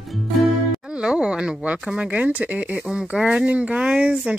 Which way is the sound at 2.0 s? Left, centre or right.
Right.